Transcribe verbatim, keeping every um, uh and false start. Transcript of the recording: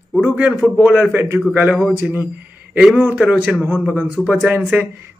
Uruguayan footballer Federico ক্যালেহো, যিনি এই মুহূর্তে রয়েছেন মোহনবাগান সুপার জায়ান্টসে।